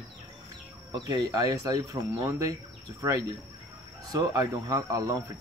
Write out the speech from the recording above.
Okay, I study from Monday to Friday, so I don't have a long free.